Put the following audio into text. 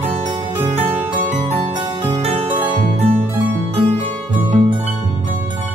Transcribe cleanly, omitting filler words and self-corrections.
(no speech)